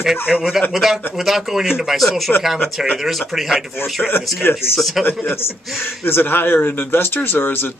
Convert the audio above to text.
And without going into my social commentary, there is a pretty high divorce rate in this country. Yes, so. Yes. Is it higher in investors or is it